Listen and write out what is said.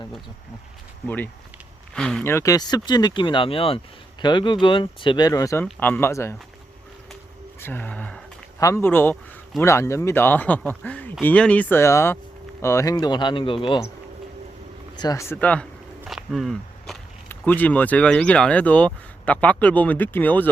거죠. 물이. 이렇게 습지 느낌이 나면 결국은 재배론에선 안 맞아요. 자, 함부로 문 안 엽니다. 인연이 있어야 행동을 하는 거고. 자, 쓰다. 굳이 뭐 제가 얘기를 안 해도 딱 밖을 보면 느낌이 오죠.